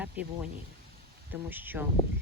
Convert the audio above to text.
Півоній, тому що